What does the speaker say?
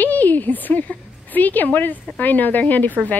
Cheese! We're vegan, what is, I know they're handy for veggies.